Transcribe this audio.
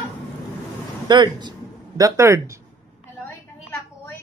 Third. The third. Hello, ay kahila ko oy.